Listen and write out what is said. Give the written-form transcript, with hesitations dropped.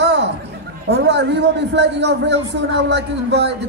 All right, we will be flagging off real soon. I would like to invite the